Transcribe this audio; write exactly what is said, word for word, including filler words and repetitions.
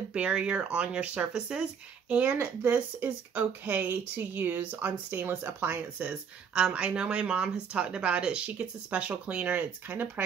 Barrier on your surfaces, and this is okay to use on stainless appliances. Um, I know my mom has talked about it. She gets a special cleaner. It's kind of pricey.